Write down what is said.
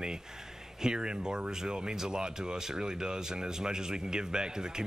Here in Barboursville, it means a lot to us. It really does. And as much as we can give back to the community.